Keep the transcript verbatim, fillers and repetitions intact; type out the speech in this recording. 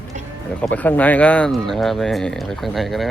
เดี๋ยวเข้าไปข้างในกันนะครับนี่ไปข้างในกันนะ